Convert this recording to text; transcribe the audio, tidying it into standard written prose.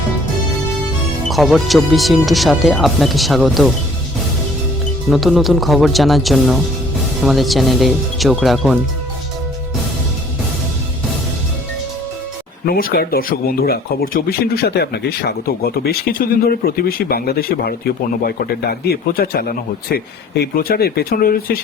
খবর 24 ইন্টুর সাথে আপনাকে স্বাগত। নতুন নতুন খবর জানার জন্য আমাদের চ্যানেলে চোখ রাখুন। নমস্কার দর্শক বন্ধুরা, খবর 24 ইন্টুর সাথে আপনাকে স্বাগত। গত বেশ কিছুদিন ধরে প্রতিবেশী বাংলাদেশে ভারতীয় পণ্য বয়কটের ডাক দিয়ে প্রচার চালানো হচ্ছে। এই প্রচারের পেছনে রয়েছে।